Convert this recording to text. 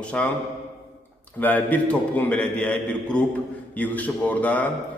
Olmuşam və bir toplum, belə deyək, bir qrup yığışıb orada.